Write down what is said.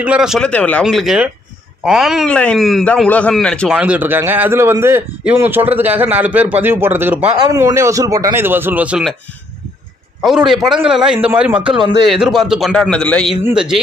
பர்டிகுலராக சொல்ல தேவையில்லை. அவங்களுக்கு ஆன்லைன் தான் உலகம்னு நினச்சி வாழ்ந்துகிட்டு இருக்காங்க. அதில் வந்து இவங்க சொல்கிறதுக்காக 4 பேர் பதிவு போடுறதுக்கு இருப்பான். அவங்க உடனே வசூல் போட்டானே இது வசூல் வசூல்னு. அவருடைய படங்களெல்லாம் இந்த மாதிரி மக்கள் வந்து எதிர்பார்த்து கொண்டாடினதில்லை. இந்த ஜெய்.